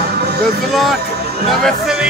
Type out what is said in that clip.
Bez luck na veselý.